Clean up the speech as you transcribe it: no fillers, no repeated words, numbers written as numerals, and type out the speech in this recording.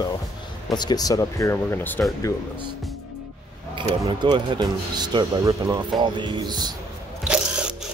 So let's get set up here and we're going to start doing this. Okay, I'm going to go ahead and start by ripping off all these.